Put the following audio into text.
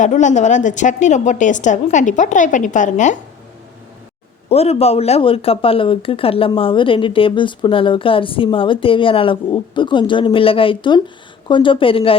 நடுவில் அந்த வர அந்த சட்னி ரொம்ப டேஸ்ட்டாக இருக்கும். கண்டிப்பாக ட்ரை பண்ணி பாருங்கள். ஒரு பவுலில் 1 கப் அளவுக்கு கடலை மாவு, 2 டேபிள் ஸ்பூன் அளவுக்கு அரிசி மாவு, தேவையான அளவுக்கு உப்பு, கொஞ்சோண்டு மிளகாய்த்தூள், கொஞ்சம் பெருங்காய.